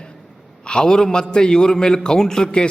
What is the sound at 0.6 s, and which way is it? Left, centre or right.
A man's voice, left.